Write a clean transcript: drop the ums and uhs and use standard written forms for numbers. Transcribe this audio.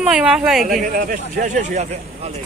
Tamanho, Arleg? Ela veste GGG, Arleg.